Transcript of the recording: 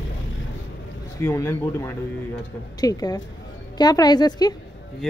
इसकी ऑनलाइन बहुत डिमांड हुई हुई है आजकल। ठीक है, क्या प्राइस है इसकी? ये।